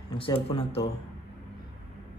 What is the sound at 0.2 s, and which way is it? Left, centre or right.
Speech, centre.